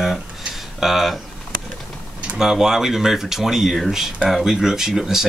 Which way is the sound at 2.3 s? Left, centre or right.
Centre.